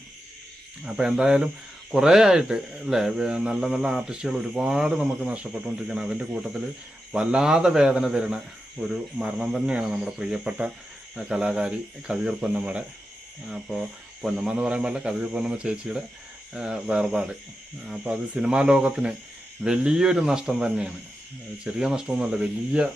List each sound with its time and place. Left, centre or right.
0.9 s speech: centre
13.5 s speech: centre